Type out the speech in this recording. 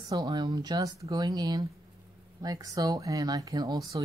So I'm just going in like so, and I can also